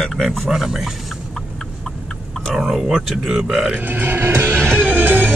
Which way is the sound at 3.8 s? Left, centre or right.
Right.